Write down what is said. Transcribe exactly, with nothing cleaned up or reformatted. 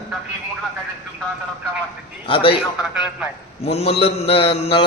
टाकली मूड लागायचं तुमच्या अंधारात काम असते ती. आता पण लोकांना कळत नाही. म्हणून म्हणलं न- नळ.